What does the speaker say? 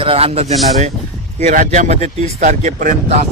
अंदाज येणार आहे की राज्यामध्ये 30 तारखेपर्यंत.